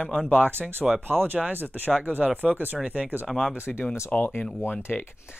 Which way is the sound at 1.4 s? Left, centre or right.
Right.